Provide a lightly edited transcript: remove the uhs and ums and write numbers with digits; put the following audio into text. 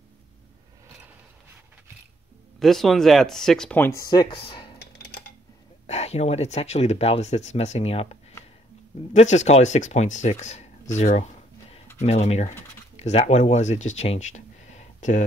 This one's at 6.6. You know what? It's actually the ballast that's messing me up. Let's just call it 6.60 millimeter. Is that what it was? It just changed to